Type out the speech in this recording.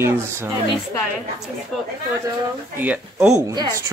Yeah. Oh, it's true.